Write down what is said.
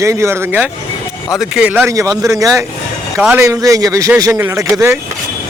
ஜெயந்தி வருதுங்க. அதுக்கு எல்லோரும் இங்கே வந்துருங்க. காலையிலேருந்து இங்கே விசேஷங்கள் நடக்குது.